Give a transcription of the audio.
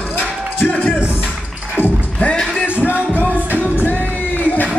Judges. And this round goes to Jay.